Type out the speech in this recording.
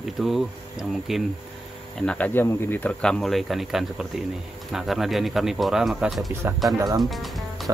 Itu yang mungkin enak aja mungkin diterkam oleh ikan-ikan seperti ini. Nah, karena dia ini karnivora, maka saya pisahkan dalam.